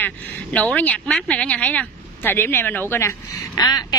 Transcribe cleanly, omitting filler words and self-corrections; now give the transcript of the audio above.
Nụ nó nhạt mắt này cả nhà thấy nè. Thời điểm này mà nụ coi nè. Đó, cây.